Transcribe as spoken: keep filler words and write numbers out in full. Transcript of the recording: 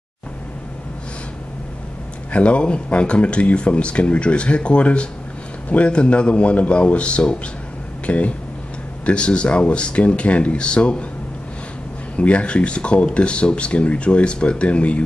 Hello, I'm coming to you from Skin Rejoice headquarters with another one of our soaps. Okay, this is our Skin Candy soap. We actually used to call this soap Skin Rejoice, but then we